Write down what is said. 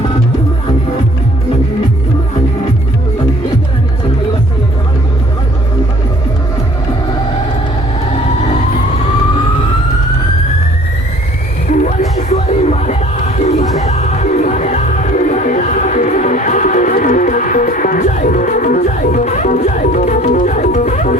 Bhuvaneshwari Mata. Jai Jai Jai Jai.